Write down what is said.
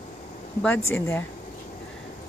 Buds in there.